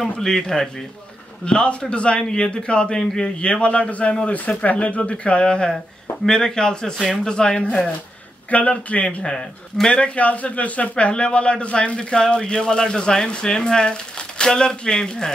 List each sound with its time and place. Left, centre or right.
0.2 s speech: centre
3.0 s speech: centre
3.3 s speech: left
8.5 s speech: left
9.2 s speech: centre